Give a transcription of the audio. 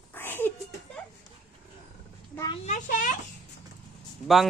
রান্না শেষ।